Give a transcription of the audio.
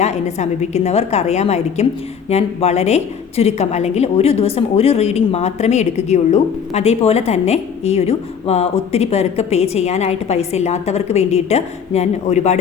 എന്നെ സമീപിക്കുന്നവർക്കറിയാമായിരിക്കും, ഞാൻ വളരെ ചുരുക്കം അല്ലെങ്കിൽ ഒരു ദിവസം ഒരു റീഡിംഗ് മാത്രമേ എടുക്കുകയുള്ളൂ. അതേപോലെ തന്നെ ഈ ഒരു ഒത്തിരി പേർക്ക് പേ ചെയ്യാനായിട്ട് പൈസ ഇല്ലാത്തവർക്ക് വേണ്ടിയിട്ട് ഞാൻ ഒരുപാട്.